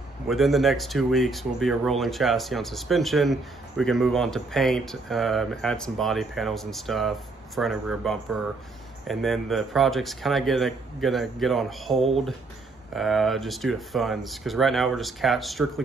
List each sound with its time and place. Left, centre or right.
0.3 s speech: centre